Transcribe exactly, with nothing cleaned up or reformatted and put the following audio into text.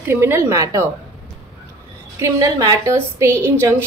Criminal matter. Criminal matters पे injunction.